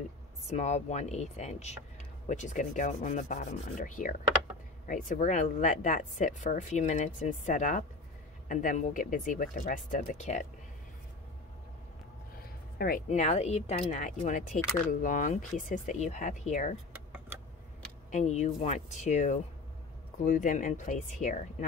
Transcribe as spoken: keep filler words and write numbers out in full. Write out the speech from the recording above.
Small one eighth inch, which is gonna go on the bottom under here. All right, so we're gonna let that sit for a few minutes and set up, and then we'll get busy with the rest of the kit. All right, now that you've done that, you wanna take your long pieces that you have here and you want to glue them in place here. Now,